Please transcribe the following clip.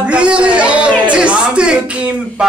Really artistic.